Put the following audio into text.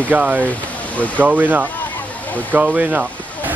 We go. We're going up. We're going up.